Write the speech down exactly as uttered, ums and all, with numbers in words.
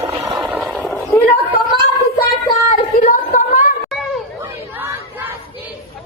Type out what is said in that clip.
তিলোত্তমার বিচার চাই, তিলোত্তমার।